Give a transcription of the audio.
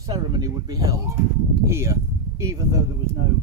Ceremony would be held here, even though there was no.